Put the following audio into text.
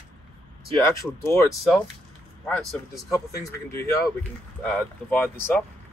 To your actual door itself, right? So there's a couple of things we can do here. We can divide this up.